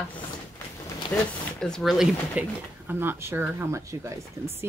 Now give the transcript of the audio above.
This is really big. I'm not sure how much you guys can see.